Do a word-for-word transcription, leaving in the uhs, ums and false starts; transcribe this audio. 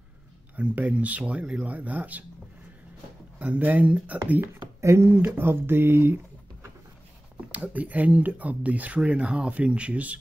and bend slightly like that. And then at the end of the at the end of the three and a half inches,